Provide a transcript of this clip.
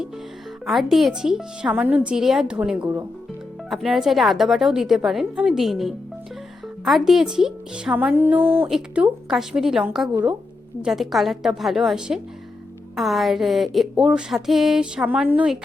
আর দিয়েছি সামান্য জিরে আর ধনে গুঁড়ো। আপনারা চাইলে আদা বাটাও দিতে পারেন, আমি দিইনি। আর দিয়েছি সামান্য একটু কাশ্মীরি লঙ্কা গুঁড়ো, যাতে কালারটা ভালো আসে। আর ওর সাথে সামান্য।